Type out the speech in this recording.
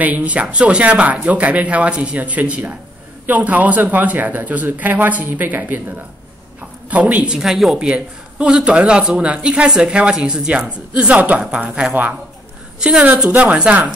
没影响。所以我现在把有改变开花情形的圈起来，用桃红色框起来的就是开花情形被改变的了。好，同理，请看右边，如果是短日照植物呢，一开始的开花情形是这样子，日照短反而开花。现在呢，阻断晚上。